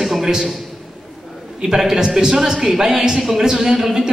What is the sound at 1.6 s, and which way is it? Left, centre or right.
A man's voice, centre.